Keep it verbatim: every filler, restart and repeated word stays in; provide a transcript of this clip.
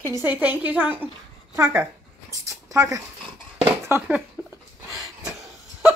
Can you say thank you, Ton- Tonka? Tonka. Tonka.